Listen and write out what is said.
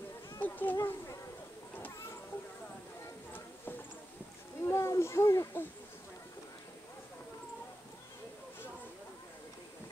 Mom.